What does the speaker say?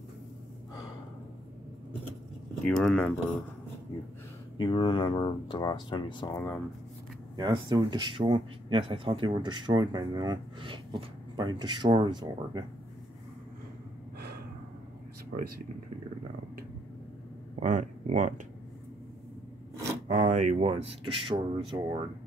Do you remember? You remember the last time you saw them? Yes, they were destroyed. Yes, I thought they were destroyed by Destroyer Zord. I'm surprised you didn't figure it out. Why? What? I was Destroyer Zord.